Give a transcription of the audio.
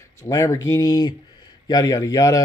It's a Lamborghini, yada, yada, yada.